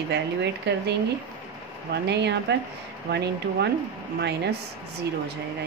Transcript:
Evaluate कर देंगे, 1 है यहाँ पर, 1 into 1 minus 0 हो जाएगा।